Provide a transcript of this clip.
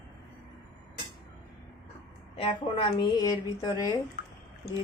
এখন আমি এর ভিতরে দিয়ে